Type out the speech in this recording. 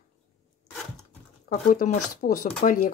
Какой-то, может, способ полегче.